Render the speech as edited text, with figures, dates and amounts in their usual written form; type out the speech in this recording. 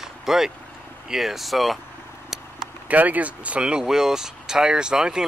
But yeah, so gotta get some new wheels, tires. The only thing